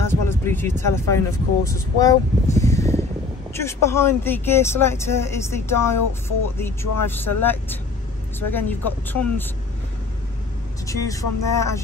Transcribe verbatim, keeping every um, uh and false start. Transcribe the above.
As well as Bluetooth telephone, of course, as well. Just behind the gear selector is the dial for the drive select. So again, you've got tons to choose from there, as